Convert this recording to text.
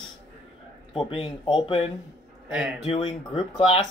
For being open and doing group class.